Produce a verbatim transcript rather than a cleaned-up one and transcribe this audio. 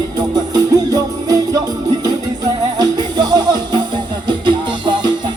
ยมนิยมนิยมที่คือดีแสนนิยมแต่ที่อยากลอง